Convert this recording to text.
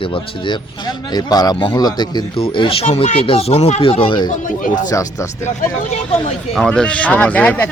পাচ্ছি যে এই পাড়া মহল্লাতে কিন্তু এই সমিতি একটা জনপ্রিয়তা হয়ে উঠছে আস্তে আস্তে আমাদের সমাজে।